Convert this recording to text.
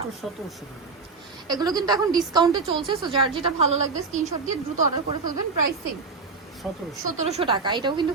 1700 টাকা। এগুলো কিন্তু এখন ডিসকাউন্টে চলছে, সো যার যেটা ভালো লাগবে স্ক্রিনশট দিয়ে দ্রুত অর্ডার করে ফেলবেন। Price same 1700। 1700 টাকা। এটাও কিন্তু।